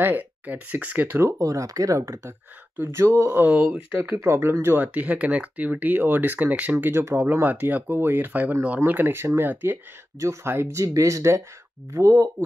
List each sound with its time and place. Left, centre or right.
0.0 s speech: right
1.4 s speech: right
3.3 s speech: right
4.0 s speech: right
4.8 s speech: right
6.9 s speech: right
10.1 s speech: right